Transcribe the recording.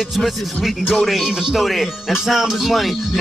Twisted, we can go there, even throw there. Now time is money.